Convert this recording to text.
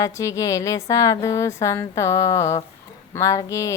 गेले साधू संत मार्गी.